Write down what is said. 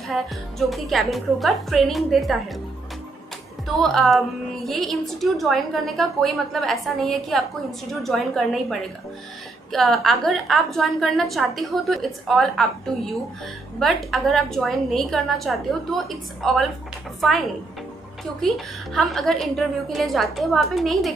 है जो कि कैबिन क्रू का ट्रेनिंग देता है। तो ये इंस्टीट्यूट ज्वाइन करने का कोई मतलब ऐसा नहीं है कि आपको इंस्टीट्यूट ज्वाइन करना ही पड़ेगा। अगर आप ज्वाइन करना चाहते हो तो it's all up to you, but अगर आप ज्वाइन नहीं करना चाहते हो तो it's all fine, क्योंकि हम अगर इंटरव्यू के लिए जाते हैं वहाँ पे नहीं।